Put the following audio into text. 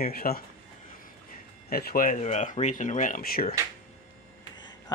Here, so that's why they're raising the rent, I'm sure.